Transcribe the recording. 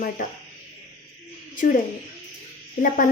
చూడండి, ఇలా.